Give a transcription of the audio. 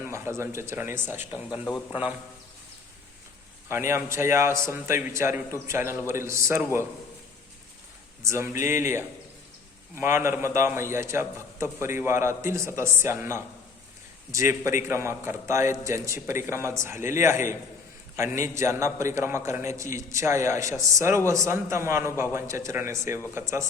महाराजांच्या चरणी साष्टांग दंडवत प्रणाम. आणि आमच्या या संत विचार यूट्यूब चॅनलवरील सर्व जमलेल्या मा नर्मदा मैयाच्या भक्त परिवारातील सदस्यांना, जे परिक्रमा करतायत, ज्यांची परिक्रमा झालेली आहे आणि ज्यांना परिक्रमा करण्याची इच्छा आहे, अशा सर्व संत महानुभावांच्या चरणी सेवकाचा.